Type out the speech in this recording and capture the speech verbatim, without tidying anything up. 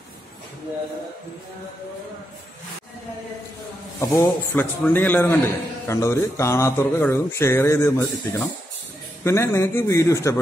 അപ്പോൾ flex printing എല്ലാവരും കണ്ടില്ലേ? കണ്ടവർ കാണാത്തവർക്ക് കഴിവതും ഷെയർ ചെയ്ത് എത്തിക്കണം. പിന്നെ നിങ്ങൾക്ക് വീഡിയോ ഇഷ്ടപ്പെട്ട.